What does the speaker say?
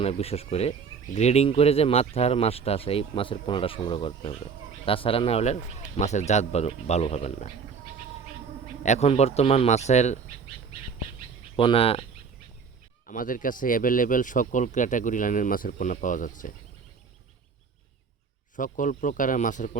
বিশেষ করে গ্রেডিং করে যে মাথার মাছটা আছে, এই মাছের পোনাটা সংগ্রহ করতে হবে। তাছাড়া না হলে মাছের জাত ভালো হবেন না। এখন বর্তমান মাছের পোনা আমাদের কাছে অ্যাভেলেবেল সকল ক্যাটাগরি লাইনের মাছের পোনা পাওয়া যাচ্ছে। সকল প্রকারের মাছের পোনা।